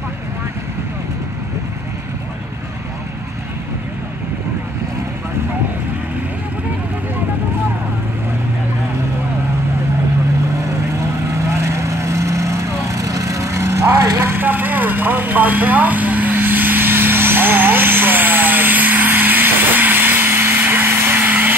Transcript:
All right, next up here is Colton Bartel. And